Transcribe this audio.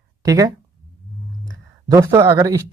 ठीक है दोस्तों, अगर इस